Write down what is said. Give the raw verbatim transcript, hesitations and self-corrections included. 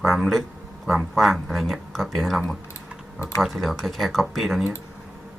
ความลึกความกว้างอะไรเงี้ย ก็เปลี่ยนให้เราหมด แล้วก็ที่เหลือแค่แค่ copy ตรงนี้